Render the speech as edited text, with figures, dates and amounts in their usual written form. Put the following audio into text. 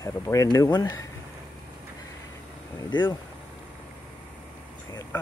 Have a brand new one. What do you do? And